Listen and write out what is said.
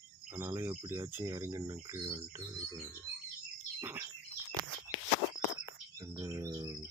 அதனால் எப்படியாச்சும் இறங்கிடணும் கீழேன்ட்டு இது இந்த.